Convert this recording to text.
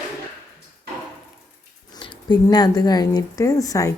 പിന്നെ അത് കഴിഞ്ഞിട്ട്.